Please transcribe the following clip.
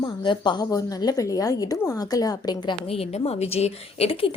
ஆமாங்க பாவம் நல்ல வேலையா எதுவும் ஆகலை அப்படிங்கிறாங்க. என்னம்மா விஜய் எதுக்கு?